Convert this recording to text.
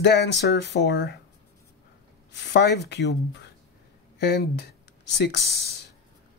The answer for 5 cube and 6.